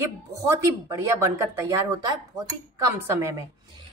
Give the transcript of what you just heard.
ये बहुत ही बढ़िया बनकर तैयार होता है बहुत ही कम समय में।